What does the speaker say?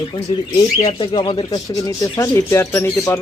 এখন যদি এই পেয়ারটাকে আমাদের কাছ থেকে নিতে চান, এই পেয়ারটা নিতে পারবেন।